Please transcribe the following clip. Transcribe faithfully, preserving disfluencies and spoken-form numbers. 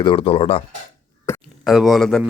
ചെയ്ത് കൊടുത്തോളൂ കേട്ടോ. അതുപോലെ തന്നെ.